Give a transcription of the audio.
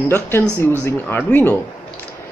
Inductance using Arduino.